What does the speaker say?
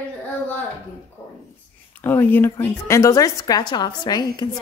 There's a lot of unicorns. Oh, unicorns. And those are scratch offs, right? You can